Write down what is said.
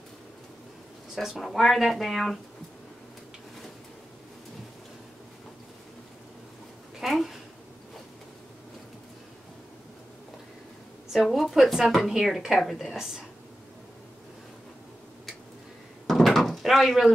So I just want to wire that down. Okay. So we'll put something here to cover this. But all you really